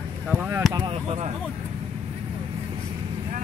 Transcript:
Sana restoran.